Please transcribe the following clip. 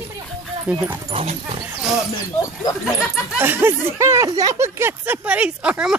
Sarah, that would cut somebody's arm.